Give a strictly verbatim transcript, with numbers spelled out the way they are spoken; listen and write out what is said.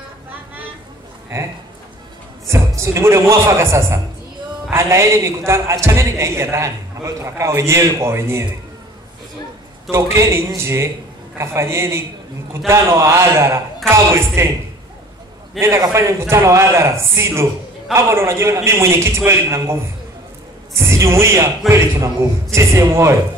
Eh? So, so ni muda mwafaka sasa. Andaeni mikutano, achaneni na hii ya ndani ambayo tunakaa wenyewe kwa wenyewe. Tokeni nje, kafanyeni mkutano wa hadhara Kabwe Stand. Nenda kafanye mkutano wa hadhara Sido. Hapo ndo unajiona mimi mwenyekiti kweli nina nguvu. Sisi jumuiya kweli tuna nguvu. C C M oye.